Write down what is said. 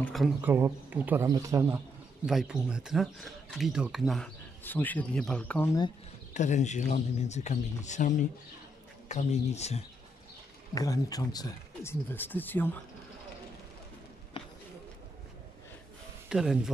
Balkon około 1,5 metra na 2,5 metra. Widok na sąsiednie balkony, teren zielony między kamienicami, kamienice graniczące z inwestycją. Teren.